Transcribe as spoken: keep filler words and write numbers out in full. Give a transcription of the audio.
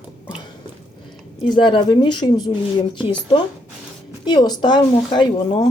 І зараз вимішуємо з олієм тісто і оставимо, хай воно.